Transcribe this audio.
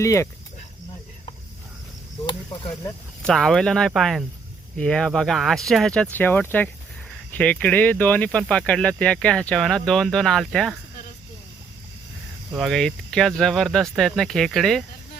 एक. दोन्ही पकडले. चावायला नाही पायन. या बघा, अशा ह्याच्यात शेवटच्या खेकडे दोन्ही पण पकडल्या त्या काय ह्याच्यावर ना दोन दोन आलत्या. बघा, इतक्या जबरदस्त आहेत ना खेकडे.